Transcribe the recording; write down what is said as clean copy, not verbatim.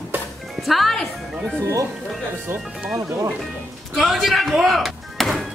잘했어. 잘했어. 잘했어. 빵 하나 먹어라. 꺼지라고!